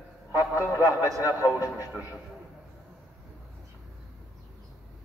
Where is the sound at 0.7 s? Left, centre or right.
Left.